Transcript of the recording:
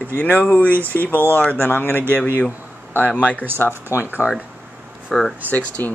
If you know who these people are, then I'm going to give you a Microsoft Point card for $16.